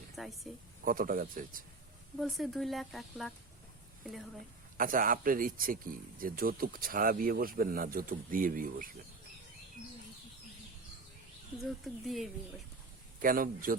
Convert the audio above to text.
চাইছে। কত টাকা চেয়েছে? বলছে 2 লাখ 1 লাখ হলে হবে। আচ্ছা, আপনার ইচ্ছে কি যে যৌতুক ছাড়া বিয়ে বসবেন না যৌতুক দিয়ে বিয়ে বসবেন? যৌতুক দিয়ে বিয়ে বসবো। কেন?